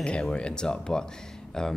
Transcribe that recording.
Care where it ends up, but.